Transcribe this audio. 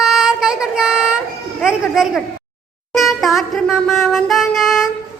கை கொடுங்க. Very good, very good. Doctor மாமா வந்தாங்க.